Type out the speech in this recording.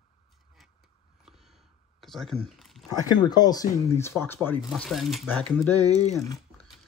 Because I can recall seeing these Fox-bodied Mustangs back in the day, and